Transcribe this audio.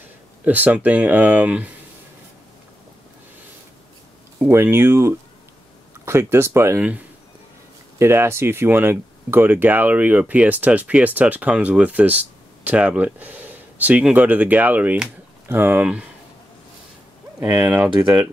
There's something, when you click this button, it asks you if you want to go to gallery or PSTouch. PSTouch comes with this tablet. So you can go to the gallery, and I'll do that.